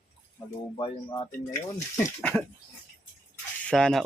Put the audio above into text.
Malubay yung atin ngayon. Sana.